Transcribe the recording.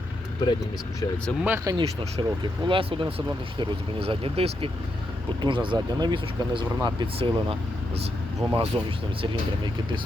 Передній міст включається механічно, широкі колеса 92 на 4, розібрані задні диски, потужна задня навісочка, незворна, підсилена з двома зовнішніми циліндрами, які тиснуть.